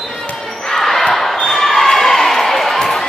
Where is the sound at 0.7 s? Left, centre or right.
Centre.